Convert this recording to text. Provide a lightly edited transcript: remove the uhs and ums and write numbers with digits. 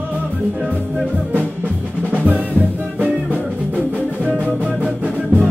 (no speech)